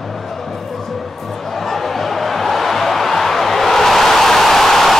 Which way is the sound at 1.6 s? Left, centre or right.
Centre.